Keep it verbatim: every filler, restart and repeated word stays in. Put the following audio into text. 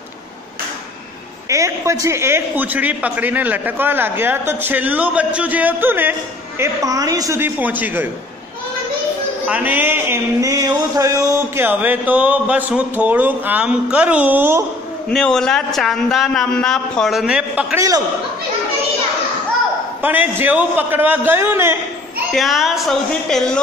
એક પછી એક પૂંછડી પકડીને લટકવા લાગ્યા, તો છેલ્લું બચ્ચું જે હતું ને એ પાણી સુધી પહોંચી ગયું અને એમને એવું થયું કે હવે તો બસ હું થોડુંક આમ કરું ને ઓલા ચાંદા નામના ફળને પકડી લઉં. પણ એ જેવું પકડવા ગયું ને ત્યાં સૌથી પહેલો.